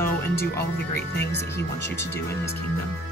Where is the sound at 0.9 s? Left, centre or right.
Left.